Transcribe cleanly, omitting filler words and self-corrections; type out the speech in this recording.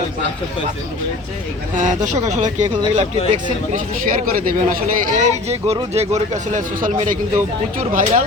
দর্শক, আসলে কে কোথা থেকে লাইভটি দেখছেন প্লিজ একটু শেয়ার করে দেবেন। আসলে এই যে গরু, যে গরুকে আসলে সোশ্যাল মিডিয়ায় কিন্তু প্রচুর ভাইরাল।